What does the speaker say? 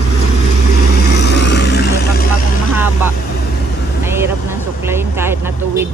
Ay pag mahaba, mahirap ng suklayin kahit natuwid.